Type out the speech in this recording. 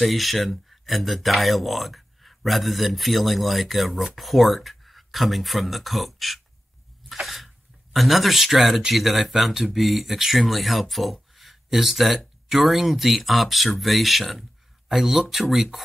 And the dialogue, rather than feeling like a report coming from the coach. Another strategy that I found to be extremely helpful is that during the observation, I look to record.